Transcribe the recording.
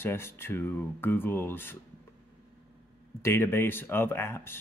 Access to Google's database of apps.